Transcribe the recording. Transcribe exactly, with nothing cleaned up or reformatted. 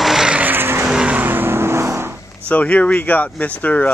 So here we got Mister